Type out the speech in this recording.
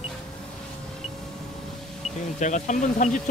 지금 제가 3분 30초.